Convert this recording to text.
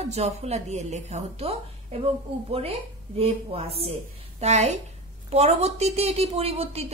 জফলা দিয়ে লেখা হতো এবং উপরে রেপও আছে। তাই পরবর্তীতে এটি পরিবর্তিত।